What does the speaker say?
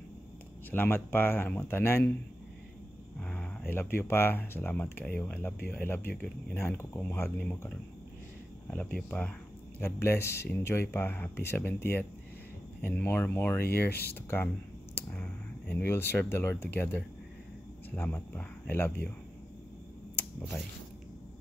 Salamat pa mo tanan. I love you pa. Salamat kayo. I love you. I love you. Good. Ganahan ko kumuhag nimo karon. I love you pa. God bless. Enjoy pa. Happy 70th and more more years to come. And we will serve the Lord together. Salamat pa. I love you. Bye-bye.